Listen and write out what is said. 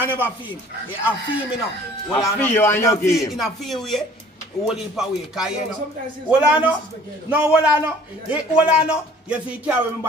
I never feel. I feel me now. I feel you and your game. In a feel way, whole heap of way. Cause you know. Hold on now. No, hold on now. Hold on now. You see, carry me.